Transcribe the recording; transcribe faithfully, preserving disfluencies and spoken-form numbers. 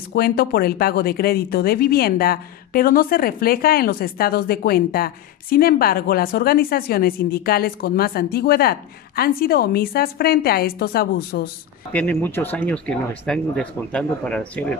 Descuento por el pago de crédito de vivienda, pero no se refleja en los estados de cuenta. Sin embargo, las organizaciones sindicales con más antigüedad han sido omisas frente a estos abusos. Tiene muchos años que nos están descontando para hacer el